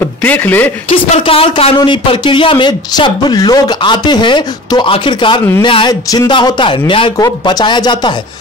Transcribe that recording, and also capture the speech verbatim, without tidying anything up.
देख ले किस प्रकार कानूनी प्रक्रिया में जब लोग आते हैं तो आखिरकार न्याय जिंदा होता है, न्याय को बचाया जाता है।